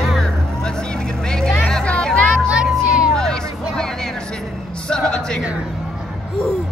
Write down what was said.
Let's see if he can make it happen again. Back Nice, Ryan Anderson, son of a Tigger.